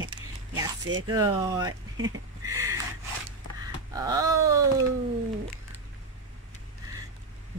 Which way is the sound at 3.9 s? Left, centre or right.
Centre.